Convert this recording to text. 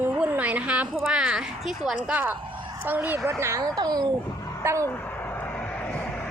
วุ่นหน่อยนะคะ เพราะว่าที่สวนก็ต้องรีบรดน้ำต้อง